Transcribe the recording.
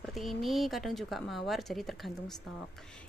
Seperti ini, kadang juga mawar, jadi tergantung stok.